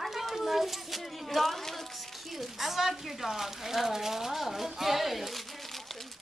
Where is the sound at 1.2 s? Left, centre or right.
Centre.